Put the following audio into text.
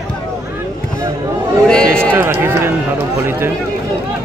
চেষ্টা রাখিয়েছিলেন ভালো ভলিতে।